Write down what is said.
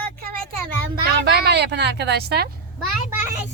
Kapat hemen. Bye Tamam, bay bay yapın arkadaşlar. Bye bye.